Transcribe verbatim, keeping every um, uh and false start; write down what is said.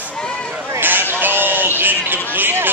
Pass falls incomplete.